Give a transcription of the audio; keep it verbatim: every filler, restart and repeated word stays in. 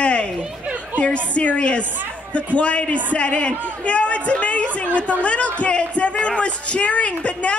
They're serious. The quiet is set in. You know, it's amazing with the little kids, everyone was cheering, but now.